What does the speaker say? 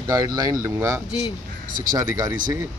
Guideline लूंगा जी शिक्षा अधिकारी से।